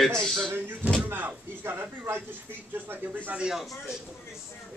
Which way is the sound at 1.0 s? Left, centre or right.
Right.